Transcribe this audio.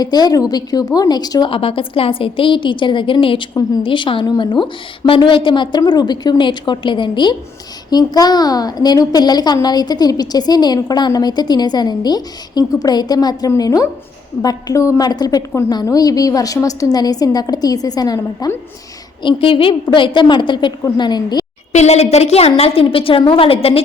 అయితే Rubik cube next abacus class అయితే ఈ టీచర్ దగ్గర నేర్చుకుంటుంది షాను. మను అయితే మాత్రం రూబిక్ క్యూబ్ నేర్చుకోవట్లేదండి. ఇంకా నేను పిల్లలకి అన్నాలు అయితే తినిపించేసి నేను కూడా అన్నం అయితే తినేసానండి. ఇంక ఇప్పుడైతే మాత్రం నేను బట్టలు మడతలు పెట్టుకుంటున్నాను. ఇవి వర్షం వస్తుందనేసి ఇందాక తీసేసాను అనమాట. ఇంక ఇవి ఇప్పుడు అయితే మడతలు పెట్టుకుంటున్నానండి. పిల్లలిద్దరికీ అన్నాలు తినిపించడము, వాళ్ళిద్దరిని.